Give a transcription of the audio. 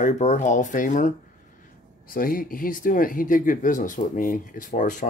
Larry Bird, Hall of Famer. So he did good business with me as far as trying.